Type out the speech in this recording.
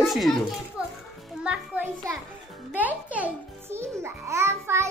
Filho? Tipo, uma coisa bem quentinha, ela faz.